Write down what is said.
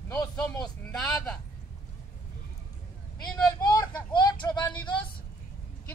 No somos nada. Vino el Borja, otro vanidoso.